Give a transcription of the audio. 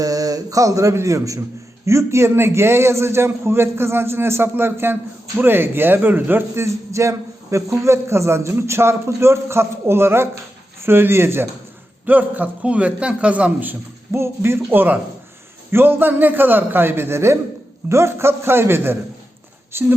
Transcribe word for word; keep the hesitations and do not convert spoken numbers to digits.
Kaldırabiliyormuşum. Yük yerine G yazacağım. Kuvvet kazancını hesaplarken buraya G bölü dört diyeceğim ve kuvvet kazancımı çarpı dört kat olarak söyleyeceğim. dört kat kuvvetten kazanmışım. Bu bir oran. Yoldan ne kadar kaybederim? dört kat kaybederim. Şimdi